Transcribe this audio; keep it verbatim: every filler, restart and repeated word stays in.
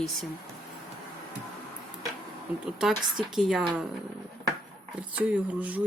Вісім. От так стільки я працюю, гружу.